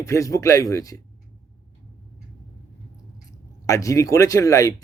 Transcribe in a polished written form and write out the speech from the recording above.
Facebook live হয়েছে, আর যিনি করেছেন লাইভ।